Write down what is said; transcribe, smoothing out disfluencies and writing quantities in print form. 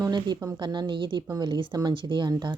నూనె దీపం కన్నా నెయ్యి దీపం వెలిగిస్తే మంచిది అంటారు.